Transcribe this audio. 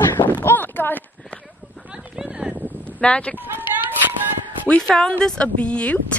Oh my god. How'd you do that? Magic. We found this beaut.